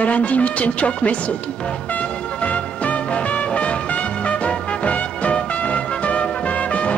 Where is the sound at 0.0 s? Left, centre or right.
Left.